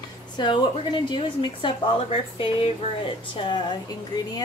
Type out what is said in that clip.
So what we're going to do is mix up all of our favorite ingredients.